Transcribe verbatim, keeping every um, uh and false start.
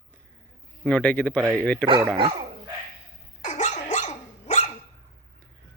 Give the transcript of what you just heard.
ഇങ്ങോട്ടേക്ക് ഇത് പ്രൈവറ്റ് റോഡാണ്.